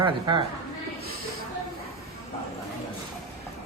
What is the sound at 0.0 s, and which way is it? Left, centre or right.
Speech, centre.